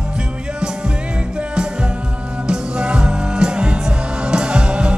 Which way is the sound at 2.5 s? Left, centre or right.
Centre.